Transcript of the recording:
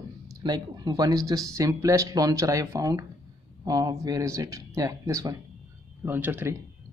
Like one is the simplest launcher I have found. Where is it? Yeah, this one, Launcher 3.